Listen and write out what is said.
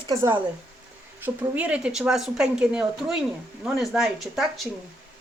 Сказали, що провірити, чи у вас опеньки не отруйні, ну не знаю, чи так, чи ні.